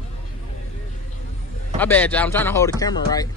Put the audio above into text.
My bad, you all. I'm trying to hold the camera right.